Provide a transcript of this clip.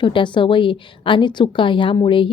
छोट्या सवयी आणि चुका ह्यामुळेही.